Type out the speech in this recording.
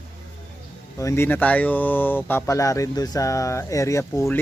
So hindi na tayo papalarin doon sa area pooling.